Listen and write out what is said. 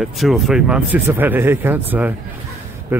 2 or 3 months since I've had a haircut, so. But